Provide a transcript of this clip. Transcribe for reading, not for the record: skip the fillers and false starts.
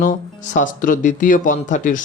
শাস্ত্র দ্বিতীয় পন্থাটির।